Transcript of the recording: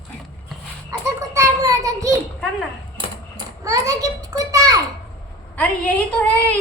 आता कुठं आहे माझा गिफ्ट? थांब ना. माझा गिफ्ट कुठं आहे? अरे, यही तो है.